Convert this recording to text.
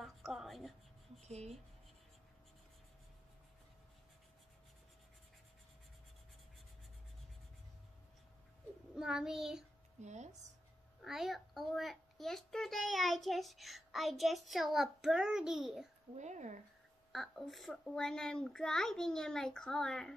Walk on. Okay. Mommy. Yes? Yesterday I just saw a birdie. Where? When I'm driving in my car.